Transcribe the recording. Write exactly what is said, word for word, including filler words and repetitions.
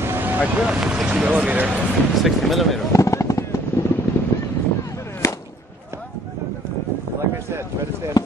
sixty millimeter. sixty millimeter. Like I said, try to stay.